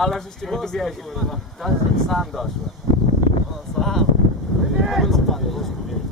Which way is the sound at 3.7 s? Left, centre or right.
Centre.